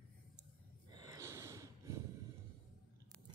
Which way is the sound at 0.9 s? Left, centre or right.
Centre.